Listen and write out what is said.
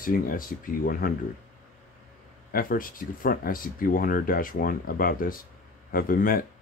SCP-100. Efforts to confront SCP-100-1 about this have been met